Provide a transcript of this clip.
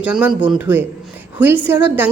কেইজনমান বন্ধুৱে। হুইল চেয়াৰত দাঙি।